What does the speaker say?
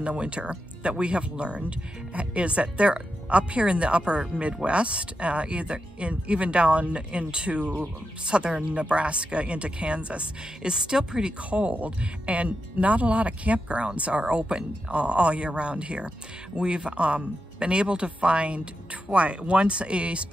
The winter that we have learned is that they're up here in the upper Midwest, even down into southern Nebraska, into Kansas, is still pretty cold, and not a lot of campgrounds are open all year round here. We've been able to find once a